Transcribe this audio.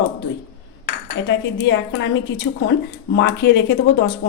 টক দই। এটাকে দিয়ে এখন আমি কিছুক্ষণ মাখিয়ে রেখে দেবো 10-15।